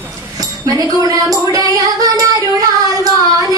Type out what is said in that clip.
മനഗുണമുടയവനരുളാൽ.